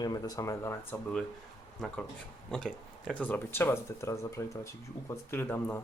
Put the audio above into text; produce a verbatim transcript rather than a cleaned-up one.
Te same dane, co były na kolumnie. Ok, jak to zrobić? Trzeba tutaj teraz zaprojektować jakiś układ, który dam na.